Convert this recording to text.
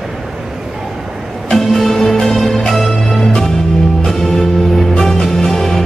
(no speech)